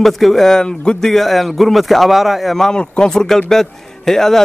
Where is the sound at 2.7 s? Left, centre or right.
Centre.